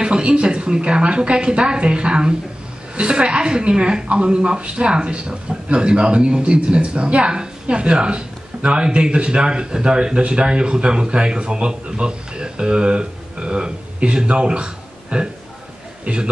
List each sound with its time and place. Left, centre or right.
0.0 s a woman's voice: right